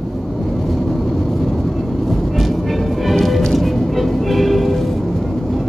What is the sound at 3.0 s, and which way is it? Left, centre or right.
Music, centre.